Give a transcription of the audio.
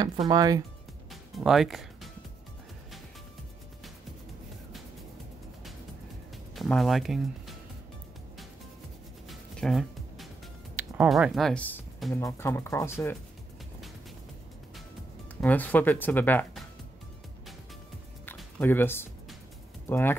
For my liking. Okay. All right, nice. And then I'll come across it. And let's flip it to the back. Look at this. Black.